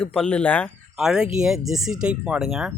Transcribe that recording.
பல்லில் அழகிய Jersey type மாடுங்க.